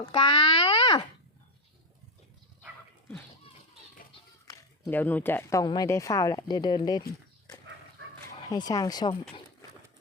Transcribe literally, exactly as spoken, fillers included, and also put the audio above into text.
กา เดี๋ยวหนูจะต้องไม่ได้เฝ้าแล้วเดี๋ยวเดินเล่น ให้ช่างซ่อม